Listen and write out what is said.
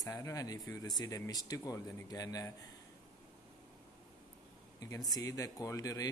Arrow, and if you receive a missed call, then you can see the call duration.